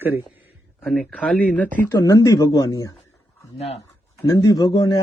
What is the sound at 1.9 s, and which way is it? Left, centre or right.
A man's voice, left.